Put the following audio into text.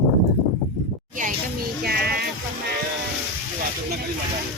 ใหญ่ก็มีจ้าประมาณ